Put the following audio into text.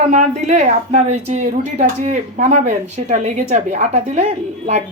না দিলে আপনার এই যে রুটিটা যে বানাবেন সেটা লেগে যাবে, আটা দিলে লাগবে।